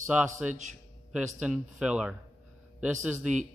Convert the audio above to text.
Sausage piston filler. This is the